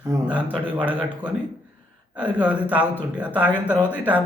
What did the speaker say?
దాంతో వడగట్టుకొని అది తాగుతుంటే, అది తాగిన తర్వాత ఈ ట్యాబ్లెట్.